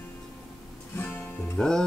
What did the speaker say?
And I